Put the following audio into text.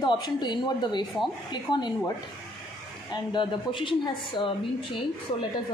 The option to invert the waveform, click on invert, and the position has been changed. So let us